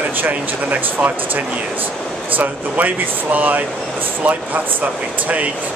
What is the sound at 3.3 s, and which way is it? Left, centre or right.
Speech, right.